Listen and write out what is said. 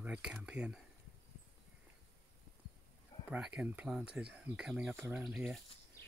Red campion, bracken planted and coming up around here.